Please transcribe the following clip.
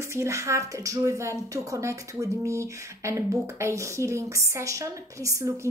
Feel heart driven to connect with me and book a healing session, please look.